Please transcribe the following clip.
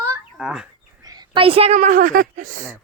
હા. પૈસા કમાવા. લે.